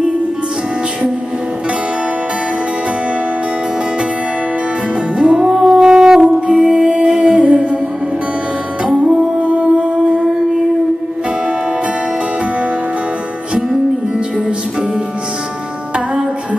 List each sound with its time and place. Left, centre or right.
5.2 s music: right
7.1 s humming: right
8.8 s music: right